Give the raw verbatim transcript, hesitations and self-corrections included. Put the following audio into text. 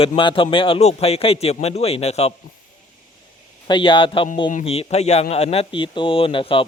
กิดมาทำไมเอาโรคภัยไข้เจ็บมาด้วยนะครับ พยาธรรมมุมหิพยังอนัตติโตนะครับ